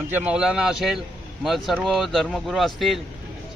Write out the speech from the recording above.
आमचे मौलाना असेल, मग सर्व धर्मगुरू असतील.